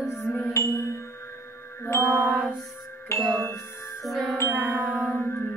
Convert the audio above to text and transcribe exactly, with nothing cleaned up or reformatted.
Me. Lost ghosts surround.